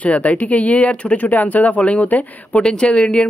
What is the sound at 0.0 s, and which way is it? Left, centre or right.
Speech, left.